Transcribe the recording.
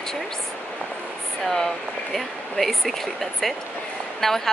So yeah, basically that's it. Now we have